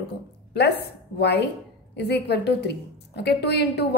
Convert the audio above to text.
Plus y is equal to 3. Okay, 2 into